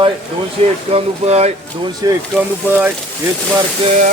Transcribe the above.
251 रुपये, 251 रुपये, H mark.